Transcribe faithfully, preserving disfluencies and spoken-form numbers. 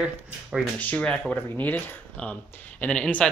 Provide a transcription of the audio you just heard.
Or even a shoe rack or whatever you needed. Um, and then inside